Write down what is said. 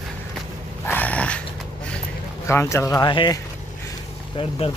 काम चल रहा है, पेट दर्द।